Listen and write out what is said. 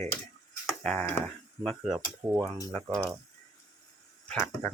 มะเขือพวงแล้วก็ ผัก